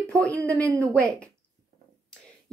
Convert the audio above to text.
Putting them in the wick.